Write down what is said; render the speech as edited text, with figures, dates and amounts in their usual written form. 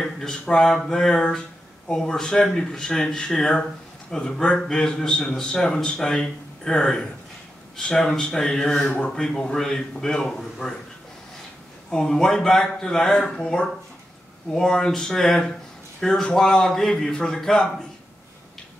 Described theirs over 70% share of the brick business in the 7-state area. 7-state area where people really build the bricks. On the way back to the airport, Warren said, "Here's what I'll give you for the company."